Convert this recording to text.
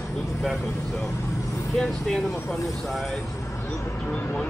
Loop it back on itself. You can stand them up on their sides, loop it through one.